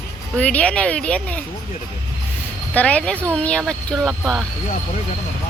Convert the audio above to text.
Video തന്നെ, video തന്നെ. ഇത്ര തന്നെ സൂം ചെയ്യാൻ പറ്റുള്ളപ്പാ. അയ്യോ, പുറകെ ചേട്ടൻ.